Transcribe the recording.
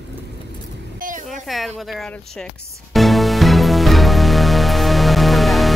Okay, well, they're out of chicks. So we'll have to come back.